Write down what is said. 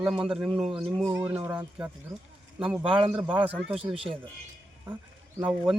ಮಲ್ಲಮ್ಮ ಅಂದ್ರೆ ನಿಮ್ಮ ಊರಿನವರ ಅಂತ ಕೇಳ್ತಿದ್ರು. ನಮ್ಗೆ ಭಾಳ ಅಂದ್ರೆ ಭಾಳ ಸಂತೋಷದ ವಿಷಯ ಅದು. ನಾವು.